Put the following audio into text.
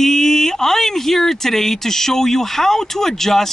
I'm here today to show you how to adjust